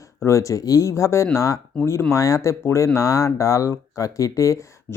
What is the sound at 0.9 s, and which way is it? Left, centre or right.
Speech, left.